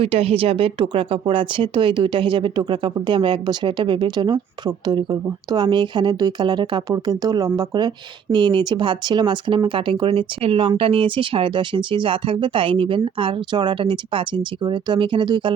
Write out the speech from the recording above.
দুইটা হিজাবের টুকরা কাপড় আছে। তো এই দুইটা হিজাবের টুকরা কাপড় দিয়ে আমরা এক বছর একটা বেবির জন্য ফ্রক তৈরি করব। তো আমি এখানে দুই কালারের কাপড় কিন্তু লম্বা করে নিয়ে নিয়েছি, ভাত ছিল মাঝখানে আমি কাটিং করে নিচ্ছি। এর লংটা নিয়েছি 10.5 ইঞ্চি, যা থাকবে তাই নেবেন, আর চড়াটা নিয়েছি 5 ইঞ্চি করে। তো আমি এখানে দুই কালার।